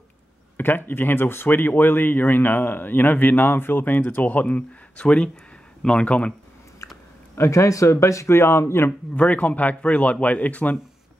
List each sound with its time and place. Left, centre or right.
0.6 s speech: left
7.3 s speech: left
9.1 s speech: left